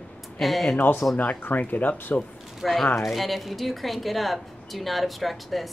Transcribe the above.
And also not crank it up so high. And if you do crank it up, do not obstruct this.